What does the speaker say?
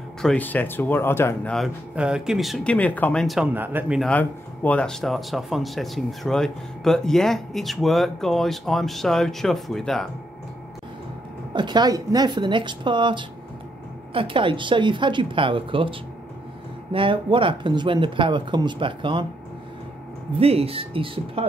Preset or what, I don't know. Give me a comment on that. Let me know why that starts off on setting 3. But yeah, it's worked, guys. I'm so chuffed with that. Okay, now for the next part. Okay, so you've had your power cut. Now, what happens when the power comes back on? This is supposed